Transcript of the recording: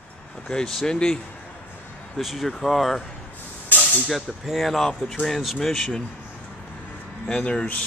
Okay, Cindee, this is your car. We got the pan off the transmission, and there's